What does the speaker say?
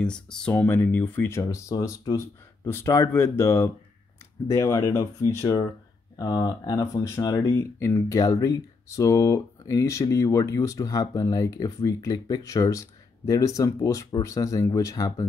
So many new features. So to start with, they have added a feature and a functionality in gallery. So initially what used to happen, like if we click pictures, there is some post-processing which happens.